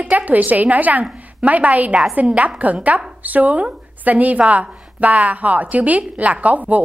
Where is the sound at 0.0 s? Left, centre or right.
Right.